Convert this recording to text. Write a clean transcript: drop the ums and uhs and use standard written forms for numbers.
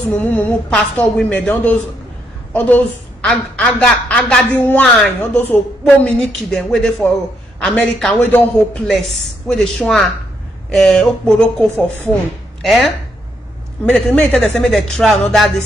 Mumu mumu pastor women dem, all those agadi wine, all those okpominiki dem wey dey for America, wey don hopeless, wey dey show am okporoko for phone, eh? Make they tell them say make they try another this.